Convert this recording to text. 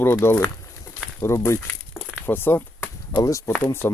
Продали робити фасад, але ж потім сам.